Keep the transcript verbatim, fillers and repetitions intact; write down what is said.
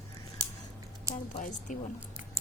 তার ভয়েস দিব না।